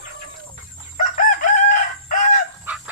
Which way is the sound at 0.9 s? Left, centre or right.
Left.